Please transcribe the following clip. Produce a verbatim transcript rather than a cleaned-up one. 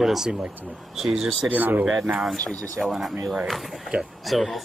What it seemed like to me. She's just sitting on the bed now, and she's just yelling at me like. Okay, so.